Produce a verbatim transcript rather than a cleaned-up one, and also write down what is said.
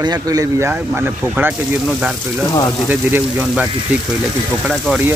बढ़िया कइले बिया, माने पोखरा के जीर्णोद्धार कइलक और धीरे धीरे उ जौन बा कि ठीक कइले, लेकिन पोखरा के।